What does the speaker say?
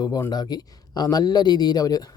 രൂപം ഉണ്ടാക്കി നല്ല രീതിയിൽ അവർ.